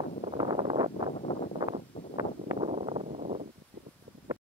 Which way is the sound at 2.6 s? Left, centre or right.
Centre.